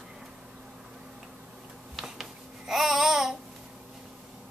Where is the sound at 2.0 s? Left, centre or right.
Centre.